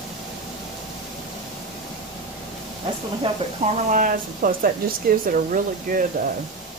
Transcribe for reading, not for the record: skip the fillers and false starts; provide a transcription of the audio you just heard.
That's going to help it caramelize, and plus that just gives it a really good